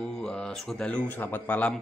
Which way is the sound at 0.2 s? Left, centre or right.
Centre.